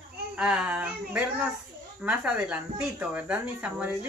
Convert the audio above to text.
A vernos más adelantito, ¿verdad, mis amores?